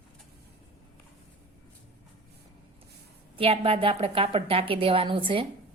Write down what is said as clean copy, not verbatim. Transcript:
ત્યારબાદ આપણે કાપડ ઢાંકી દેવાનું છે.